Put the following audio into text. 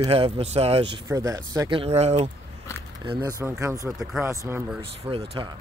You have massage for that second row, and this one comes with the cross members for the top.